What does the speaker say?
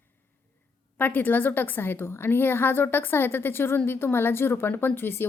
पाठीतला जो टक्स आहे तो. आणि हा जो टक्स आहे तर त्याची रुंदी तुम्हाला 0.25.